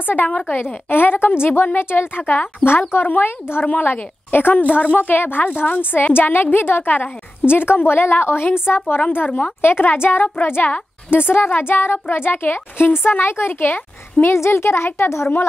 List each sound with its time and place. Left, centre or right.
0.0 s a woman's voice: left
0.8 s a woman's voice: left
2.1 s a woman's voice: left
4.6 s a woman's voice: left
7.4 s a woman's voice: left
8.6 s speech: left
9.1 s a woman's voice: left
9.6 s speech: left
14.2 s speech: left